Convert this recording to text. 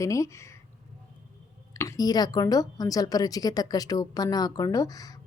ನೀರು ಹಾಕ್ಕೊಂಡು ಒಂದು ಸ್ವಲ್ಪ ರುಚಿಗೆ ತಕ್ಕಷ್ಟು ಉಪ್ಪನ್ನು ಹಾಕ್ಕೊಂಡು.